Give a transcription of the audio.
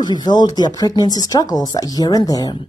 Revealed their pregnancy struggles here and there.